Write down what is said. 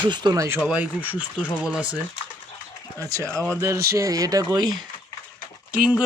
সুস্থ নাই, সবাই খুব সুস্থ সবল আছে। আচ্ছা, আমাদের সে এটা কই কিং।